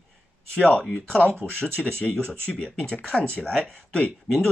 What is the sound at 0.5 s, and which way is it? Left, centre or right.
Speech, left.